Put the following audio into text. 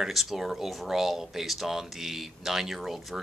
Explorer overall, based on the 9-year-old version.